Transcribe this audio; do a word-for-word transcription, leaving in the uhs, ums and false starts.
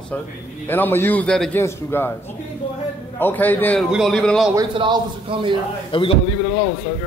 Sir. And I'm gonna use that against you guys. Okay, go ahead, dude. Okay, then we're gonna leave it alone. Wait till the officer come here, and we're gonna leave it alone, sir.